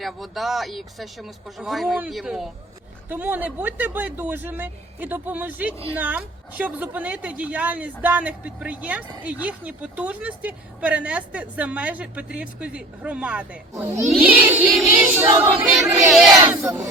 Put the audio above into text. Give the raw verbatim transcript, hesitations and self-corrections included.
Вода і все, що ми споживаємо і Ґрунт. п'ємо. Тому не будьте байдужими і допоможіть нам, щоб зупинити діяльність даних підприємств і їхні потужності перенести за межі Петрівської громади. Ні хімічному підприємству!